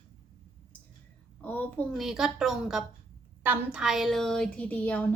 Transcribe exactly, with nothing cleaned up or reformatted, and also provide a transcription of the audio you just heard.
โอ้พรุ่งนี้ก็ตรงกับตำไทยเลยทีเดียว